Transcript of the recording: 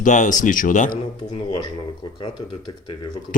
Слідчого, да? Я не уповноважена викликати детективів.